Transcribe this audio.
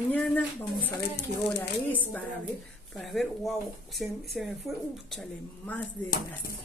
Mañana vamos a ver qué hora es para ver, wow, se me fue, chale, más de las